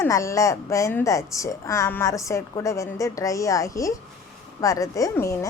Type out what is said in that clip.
நல்லா வெந்தாச்சு. மறு சைடு கூட வெந்து ட்ரை ஆகி வருது மீன்.